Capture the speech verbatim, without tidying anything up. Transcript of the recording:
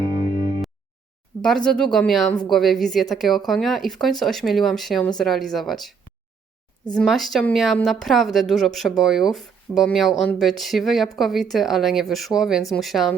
Bardzo długo miałam w głowie wizję takiego konia i w końcu ośmieliłam się ją zrealizować. Z maścią miałam naprawdę dużo przebojów, bo miał on być siwy, jabłkowity, ale nie wyszło, więc musiałam.